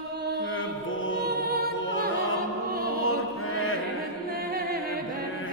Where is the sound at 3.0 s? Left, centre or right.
Left.